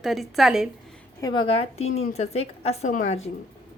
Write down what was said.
तरी चालेल. हे बघा, 3 इंचाचं एक असं मार्जिन.